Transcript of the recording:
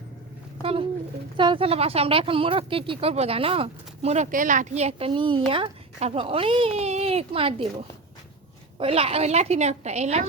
চলো চলো চলো বাসা। আমরা এখন মোরগকে কি করবো জানো? মোরগকে লাঠি একটা নিয়ে তারপর অনেক মার দেবো। ওই লাঠি না একটা, এই লাঠি।